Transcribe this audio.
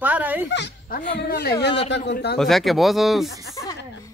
Para ahí. Ah, no, una leyenda está contando. O sea que vos sos.